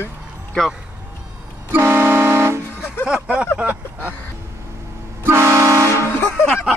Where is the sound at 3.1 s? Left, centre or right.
Centre.